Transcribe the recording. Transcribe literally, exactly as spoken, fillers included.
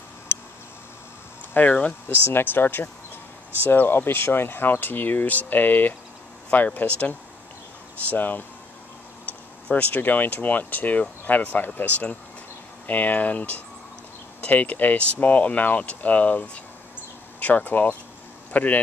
Hi everyone, this is Next Archer. So I'll be showing how to use a fire piston. So first you're going to want to have a fire piston and take a small amount of char cloth, put it in.